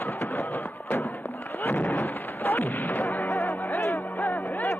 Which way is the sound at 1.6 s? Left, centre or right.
Left.